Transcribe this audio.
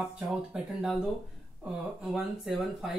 आप चाहो तो पैटर्न डाल दो 175।